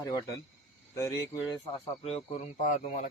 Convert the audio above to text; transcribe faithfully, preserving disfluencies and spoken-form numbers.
भारी वाटेल. तर एक वेळेस असा प्रयोग करून पहा तुम्हाला.